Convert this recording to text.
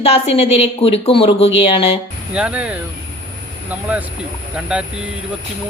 ദാസിനെതിരെ കുരുക്കുമുറുകുകയാണ്. ഞാൻ നമ്മളെ SP 2023.